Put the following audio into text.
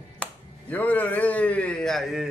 E eu melhorei! Aê!